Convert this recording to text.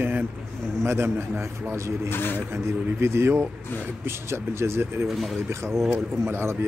ومادامنا هنا في l'Algérie هنا كنديروا les vidéos، ما يحبش الشعب الجزائري والمغربي خاوه والامه العربية.